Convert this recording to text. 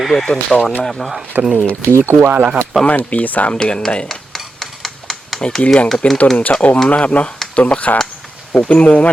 ด้วยต้นตอนนะครับเนาะต้นนี้ปีกว่าแล้วครับ ประมาณปี3 เดือนได้ ในพี่เลี้ยงก็เป็นต้นชะอมนะครับเนาะต้นมะขามปลูกเป็นหมู่มา